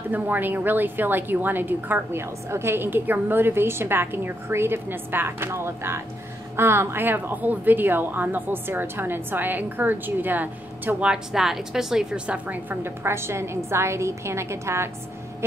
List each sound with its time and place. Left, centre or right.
0.1 s a woman's voice: right
11.1 s a woman's voice: centre
12.4 s a woman's voice: right